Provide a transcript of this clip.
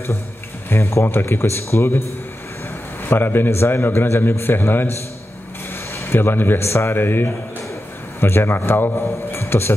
Reencontro aqui com esse clube. Parabenizar meu grande amigo Fernandes pelo aniversário aí. Hoje é Natal, o torcedor.